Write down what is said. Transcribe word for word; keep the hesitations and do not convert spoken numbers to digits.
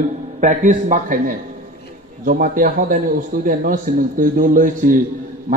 Practice ma khainai Jamatia hodani student no sinung tui dului si.